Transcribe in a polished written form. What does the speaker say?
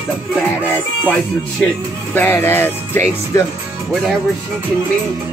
The badass biker chick, badass gangster, whatever she can be.